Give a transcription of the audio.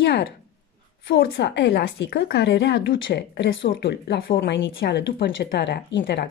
Iar forța elastică care readuce resortul la forma inițială după încetarea interacțiunii.